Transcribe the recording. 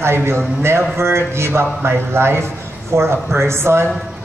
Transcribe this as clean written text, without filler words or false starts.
I will never give up my life for a person.